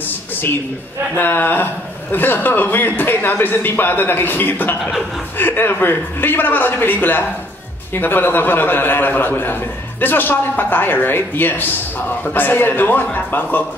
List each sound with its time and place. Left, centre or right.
1.1 s a man's voice: left